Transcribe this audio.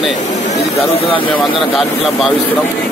ఇది జరుగుతుందని మేము అందరం కార్మికులం భావిస్తున్నాం.